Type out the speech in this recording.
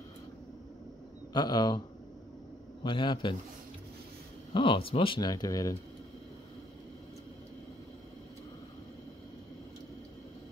Uh-oh. What happened? Oh, it's motion activated.